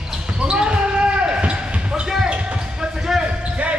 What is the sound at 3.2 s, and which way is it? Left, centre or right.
Basketball bounce, right.